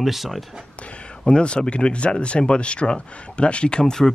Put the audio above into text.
On this side. On the other side, we can do exactly the same by the strut, but actually come through a